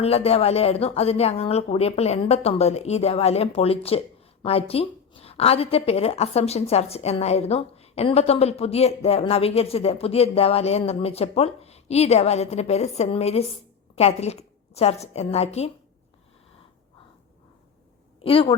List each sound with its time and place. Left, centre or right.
0.0 s speech: left
18.2 s a woman's voice: left